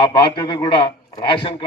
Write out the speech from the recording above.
ఆ బాధ్యత కూడా రేషన్.